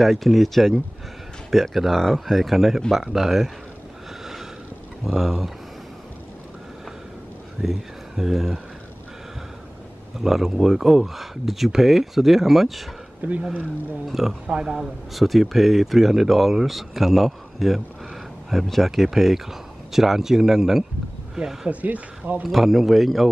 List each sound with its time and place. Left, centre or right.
0.0 s speech: centre
5.0 s speech: centre
7.6 s speech: centre
10.1 s speech: centre
13.4 s speech: right
14.0 s speech: centre
21.6 s speech: right
22.4 s speech: centre